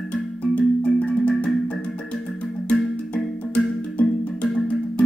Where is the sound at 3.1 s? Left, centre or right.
Left.